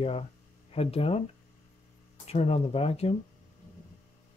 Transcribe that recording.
Head down, turn on the vacuum.